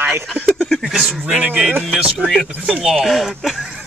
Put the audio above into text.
This renegade miscreant of the law.